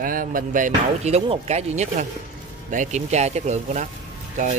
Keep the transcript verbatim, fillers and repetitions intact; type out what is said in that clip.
À, mình về mẫu chỉ đúng một cái duy nhất thôi để kiểm tra chất lượng của nó coi.